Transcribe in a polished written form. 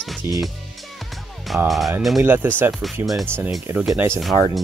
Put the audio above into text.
The teeth. And then we let this set for a few minutes and it'll get nice and hard, and